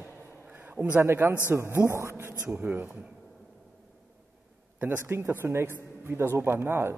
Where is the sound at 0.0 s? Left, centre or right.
Right.